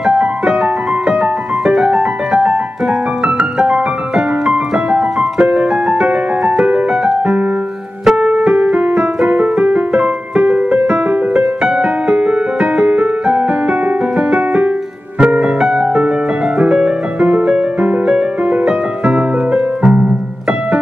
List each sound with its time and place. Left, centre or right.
0.0 s music: centre
3.5 s piano: centre
8.2 s music: right